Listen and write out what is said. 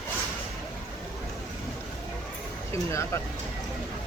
ชิมเนื้อก่อน